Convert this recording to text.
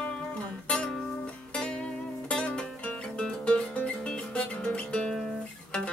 One.